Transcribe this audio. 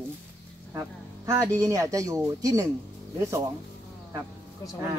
ครับ ถ้าดีเนี่ยจะอยู่ที่1หรือ2ครับ ก็